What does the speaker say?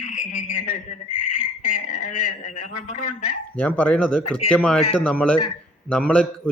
ഞാൻ പറയുന്നത് കൃത്യമായിട്ട് നമ്മൾ.